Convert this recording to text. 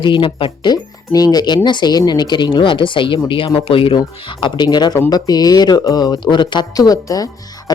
பலவீனப்பட்டு நீங்கள் என்ன செய்ய நினைக்கிறீங்களோ அதை செய்ய முடியாமல் போயிடும் அப்படிங்கிற ரொம்ப பேர் ஒரு தத்துவத்தை.